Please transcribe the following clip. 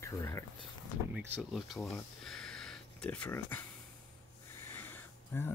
Correct. It makes it look a lot different. Well,